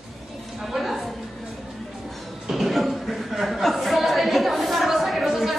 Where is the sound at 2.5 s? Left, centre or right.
Centre.